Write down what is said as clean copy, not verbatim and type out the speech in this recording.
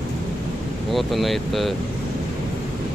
Вот она, эта.